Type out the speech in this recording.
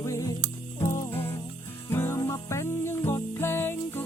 วิตโอ้ เมื่อมาเป็นอย่างบทเพลงก็